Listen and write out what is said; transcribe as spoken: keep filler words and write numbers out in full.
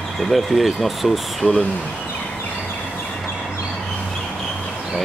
The left ear is not so swollen.